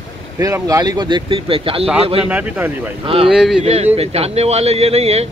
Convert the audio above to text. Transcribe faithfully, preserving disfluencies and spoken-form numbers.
फिर हम गाड़ी को देखते ही पहचान लिए भाई। मैं भी था अली भाई। हाँ, ये भी ये पहचानने वाले ये नहीं है।